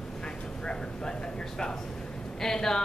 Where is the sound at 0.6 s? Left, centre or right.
Centre.